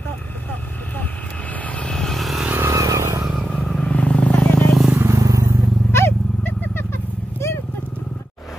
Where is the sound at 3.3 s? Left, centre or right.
Centre.